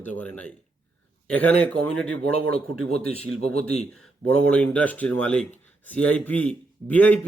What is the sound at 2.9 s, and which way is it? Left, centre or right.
Speech, left.